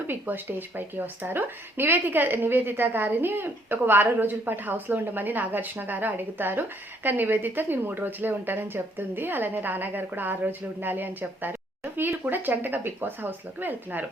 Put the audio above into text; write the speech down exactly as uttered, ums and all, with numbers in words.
Big boss stage పైకి వస్తారు. నివేదిక నివేదిత గారిని ఒక వారం రోజుల పాటు హౌస్లో ఉండమని నాగార్జున గారు అడుగుతారు. కానీ నివేదిత నేను మూడు రోజులే ఉంటానని చెప్తుంది. అలానే రానా గారు కూడా ఆరు రోజులు ఉండాలి అని చెప్తారు. వీళ్ళు కూడా జంటగా బిగ్ బాస్ హౌస్లోకి వెళ్తున్నారు.